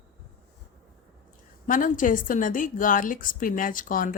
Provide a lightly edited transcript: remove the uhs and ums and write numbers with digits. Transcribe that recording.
మనం చేస్తున్నది garlic spinach corn.